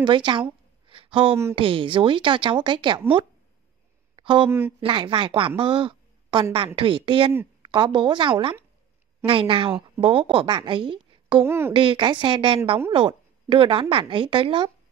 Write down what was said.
Với cháu. Hôm thì dúi cho cháu cái kẹo mút, hôm lại vài quả mơ. Còn bạn Thủy Tiên có bố giàu lắm. Ngày nào bố của bạn ấy cũng đi cái xe đen bóng lộn đưa đón bạn ấy tới lớp.